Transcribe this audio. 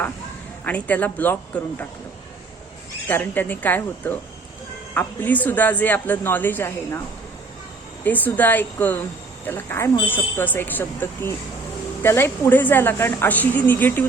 आणि त्याला ब्लॉक करून टाकलं. कारण त्याने काय होतं, आपली सुद्धा जे आपलं नॉलेज आहे ना, ते सुद्धा एक त्याला काय म्हणू शकतो असा एक शब्द की त्यालाही पुढे जायला, कारण अशी जी निगेटिव्ह.